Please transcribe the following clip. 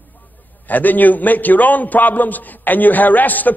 And then you make your own problems and you harass the